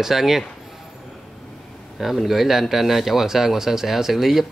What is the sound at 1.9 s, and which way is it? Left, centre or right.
Speech, centre.